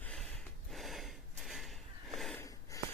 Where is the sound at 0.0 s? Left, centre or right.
Centre.